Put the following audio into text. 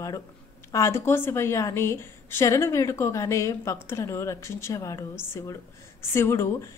ఆదుకో శివయ్య అని శరణు వేడుకోగానే భక్తులను రక్షించేవాడు శివుడు. శివుడు.